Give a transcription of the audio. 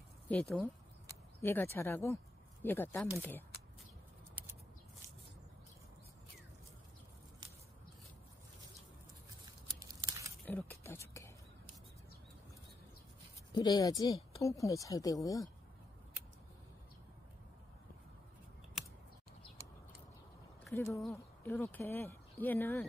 얘도 얘가 자라고 얘가 따면 돼요. 이렇게 따줄게요. 이래야지 통풍이 잘 되고요. 그리고 이렇게 얘는.